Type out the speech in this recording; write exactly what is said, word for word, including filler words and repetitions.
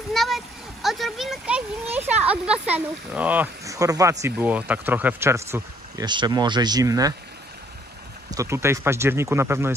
Nawet odrobinkę zimniejsza od basenu. O, w Chorwacji było tak trochę w czerwcu jeszcze morze zimne. To tutaj w październiku na pewno jest.